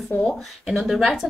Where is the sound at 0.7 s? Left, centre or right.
Centre.